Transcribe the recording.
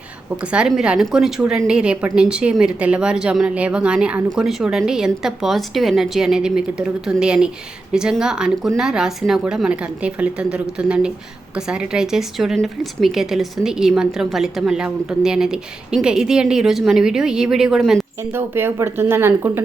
ఒకసారి మీరు అనుకొని చూడండి. రేపటి నుంచి మీరు తెల్లవారుజామున లేవగానే అనుకొని చూడండి, ఎంత పాజిటివ్ ఎనర్జీ అనేది మీకు దొరుకుతుంది అని. నిజంగా అనుకున్నా రాసినా కూడా మనకు అంతే ఫలితం దొరుకుతుందండి. ఒకసారి ట్రై చేసి చూడండి ఫ్రెండ్స్, మీకే తెలుస్తుంది ఈ మంత్రం ఫలితం ఎలా ఉంటుంది అనేది. ఇంకా ఇది అండి ఈరోజు మన వీడియో. ఈ వీడియో కూడా ఎంతో ఉపయోగపడుతుందని అనుకుంటున్నాను.